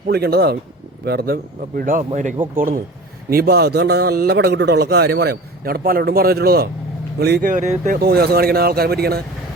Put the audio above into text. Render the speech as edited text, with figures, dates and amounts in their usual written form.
പൊളിക്കേണ്ടതാ. വെറുതെ വിടാ, അതിലേക്ക് പൊക്കോടുന്നു. നീ ഭാഗത്ത് കണ്ടാൽ നല്ല പടം കിട്ടുള്ള കാര്യം പറയാം. ഞാൻ പലരോടും പറഞ്ഞിട്ടുള്ളതാ. നിങ്ങൾ ഈ കയറി തോന്നിയാസം കാണിക്കണ ആൾക്കാരെ പറ്റിക്കണേ.